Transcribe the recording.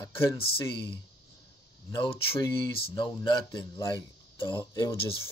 I couldn't see no trees, no nothing. Like, it was just